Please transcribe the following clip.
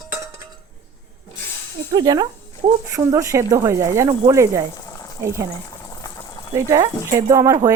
একটু যেন খুব সুন্দর সেদ্ধ হয়ে যায়, যেন গলে যায় এইখানে। তো এটা সেদ্ধ আমার হয়ে।